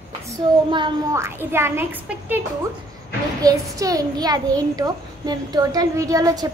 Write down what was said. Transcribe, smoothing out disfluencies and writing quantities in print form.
So మేము ఇది unexpected tour, మీరు గెస్ చేయండి అదేంటో. మేము టోటల్ వీడియోలో.